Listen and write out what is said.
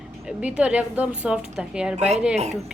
ভিতরে একদম সফট থাকে আর বাইরে একটু।